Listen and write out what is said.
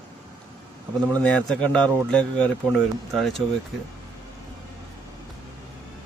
അപ്പോൾ നമ്മൾ നേരത്തെ കണ്ട ആ റോഡിലേക്ക് കയറിപ്പോണ്ടി വരും താഴെ ചൊവ്വയ്ക്ക്.